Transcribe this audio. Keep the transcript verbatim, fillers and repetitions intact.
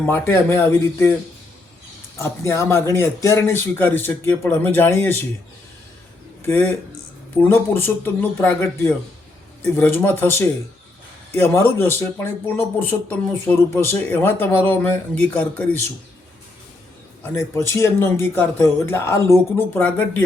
માટે અમે આવી રીતે આપની આ માગણી અત્યારે નહીં સ્વીકારી શકીએ, પણ અમે જાણીએ છીએ કે પૂર્ણ પુરુષોત્તમનું પ્રાગટ્ય એ વ્રજમાં થશે, એ અમારું જ હશે, પણ એ પૂર્ણ પુરુષોત્તમનું સ્વરૂપ હશે, એમાં તમારો અમે અંગીકાર કરીશું. અને પછી એમનો અંગીકાર થયો. એટલે આ લોકનું પ્રાગટ્ય.